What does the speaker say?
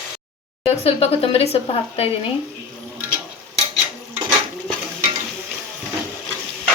ಇವಾಗ ಸ್ವಲ್ಪ ಕೊತ್ತಂಬರಿ ಸೊಪ್ಪು ಹಾಕ್ತಾಯಿದ್ದೀನಿ.